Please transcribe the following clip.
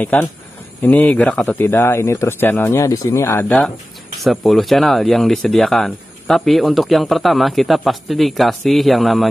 Ini gerak atau tidak. Ini terus channelnya di sini ada 10 channel yang disediakan. Tapi untuk yang pertama kita pasti dikasih yang namanya.